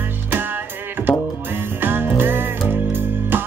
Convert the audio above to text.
Start going under.